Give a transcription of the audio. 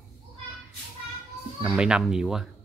575 nhiều quá.